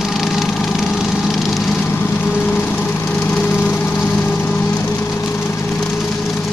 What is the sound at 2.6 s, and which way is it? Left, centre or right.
Lawn mower, left.